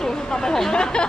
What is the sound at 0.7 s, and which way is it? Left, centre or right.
Speech, left.